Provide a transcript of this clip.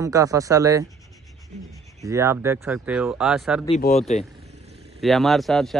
का फसल है ये, आप देख सकते हो। आज सर्दी बहुत है। ये हमारे साथ।